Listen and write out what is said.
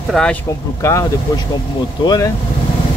Atrás, compra o carro, depois compra o motor, né?